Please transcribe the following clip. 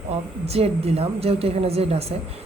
Of Z দিলাম, যেহেতু এখানে জেড আছে।